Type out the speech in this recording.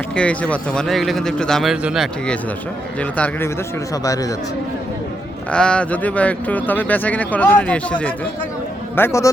আটকে গেছে বর্তমানে, এগুলো কিন্তু একটু দামের জন্য আটকে গেছে দর্শক। যেগুলো টার্গেটের ভিতর সেগুলো সব বাইরে হয়ে যাচ্ছে। যদি বা একটু, তবে বেচা কিনা করার জন্য নিয়ে এসেছে যেহেতু। ভাই কত?